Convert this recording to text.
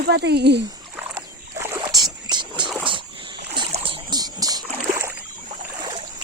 Pati.